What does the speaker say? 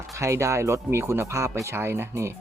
ให้ได้รถมีคุณภาพไปใช้นะนี่